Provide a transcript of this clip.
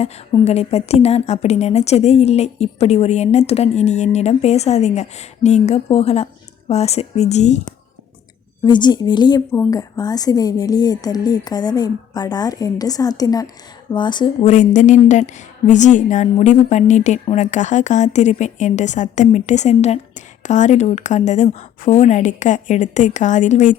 உங்களை பற்றி நான் அப்படி நினைச்சதே இல்லை. இப்படி ஒரு எண்ணத்துடன் இனி என்னிடம் பேசாதீங்க. நீங்க போகலாம். வாசு, விஜி. விஜி, வெளியே போங்க. வாசுவை வெளியே தள்ளி கதவை படார் என்று சாத்தினாள். வாசு உறைந்து நின்றான். விஜி, நான் முடிவு பண்ணிட்டேன். உனக்காக காத்திருப்பேன் என்று சத்தமிட்டு சென்றான். காரில் உட்கார்ந்ததும் போன் அடிக்க எடுத்து காதில் வைத்தான்.